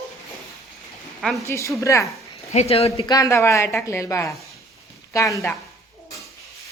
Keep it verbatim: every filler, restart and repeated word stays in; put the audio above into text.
आमची शुभ्रा ह्याच्यावरती कांदा वाळाय टाकलेला बाळा, कांदा.